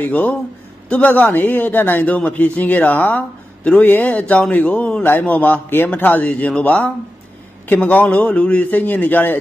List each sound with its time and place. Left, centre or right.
0.0 s a man's voice: centre